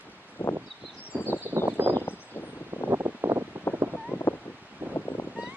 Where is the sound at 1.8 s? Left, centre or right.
Right.